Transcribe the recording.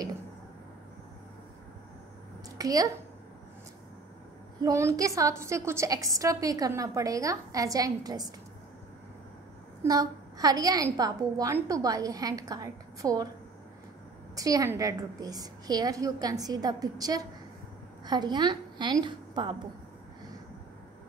Clear? Loan के साथ उसे कुछ extra पे करना पड़ेगा as a interest. Now Hariya and Babu want to buy a hand cart for 300 rupees. Here you can see the picture, Hariya and Babu.